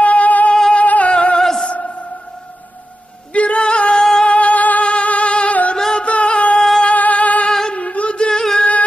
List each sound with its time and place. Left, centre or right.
0.0 s music: left
1.1 s music: left
1.6 s a sound: left
3.3 s music: left
8.3 s singing: centre